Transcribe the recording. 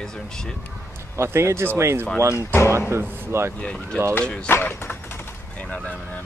And shit. I think it just means one type of like Yeah, you get lolly. To choose like peanut M&M.